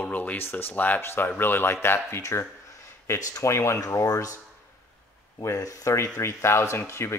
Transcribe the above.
Release this latch, so I really like that feature. It's 21 drawers with 33,000 cubic